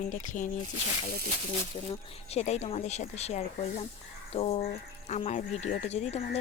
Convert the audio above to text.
খেয়ে নিয়েছি সকালে টিফিনের জন্য, সেটাই তোমাদের সাথে শেয়ার করলাম। তো আমার ভিডিওটা যদি তোমাদের